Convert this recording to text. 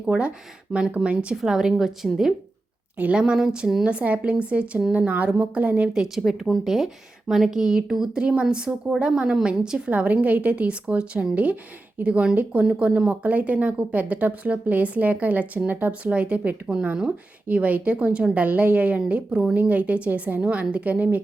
కూడా మనకు మంచి ఫ్లవరింగ్ వచ్చింది. ఇలా మనం చిన్న శాప్లింగ్స్, చిన్న నారు మొక్కలు అనేవి తెచ్చి పెట్టుకుంటే మనకి ఈ 2-3 మంత్స్ కూడా మనం మంచి ఫ్లవరింగ్ అయితే తీసుకోవచ్చండి. ఇదిగోండి, కొన్ని కొన్ని మొక్కలైతే నాకు పెద్ద టబ్స్లో ప్లేస్ లేక ఇలా చిన్న టబ్స్లో అయితే పెట్టుకున్నాను. ఇవైతే కొంచెం డల్ అయ్యాయండి, ప్రూనింగ్ అయితే చేశాను. అందుకనే మీకు.